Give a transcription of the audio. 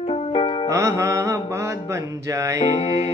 हाँ बात बन जाए।